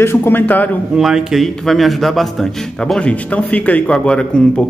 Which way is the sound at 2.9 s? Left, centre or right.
Left.